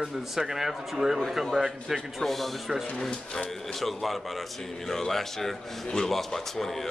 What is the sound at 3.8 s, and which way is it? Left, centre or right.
A man's voice, centre.